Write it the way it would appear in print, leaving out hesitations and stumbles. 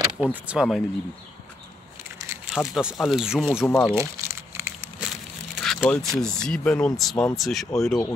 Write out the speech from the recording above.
Und zwar, meine Lieben, hat das alles summa summarum stolze 27,50 Euro.